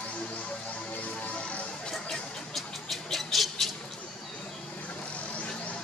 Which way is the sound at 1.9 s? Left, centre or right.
Centre.